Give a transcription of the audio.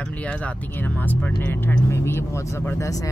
फैमिलियाज आती हैं नमाज़ पढ़ने, ठंड में भी ये बहुत ज़बरदस्त है।